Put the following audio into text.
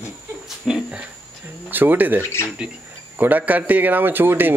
චූටිද? චූටි. ගොඩක් කට්ටියගේ නම චූටි.